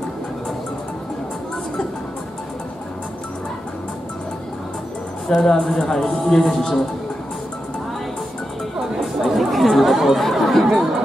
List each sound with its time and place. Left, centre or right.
5.3 s speech: centre
8.7 s chatter: centre
10.1 s speech: centre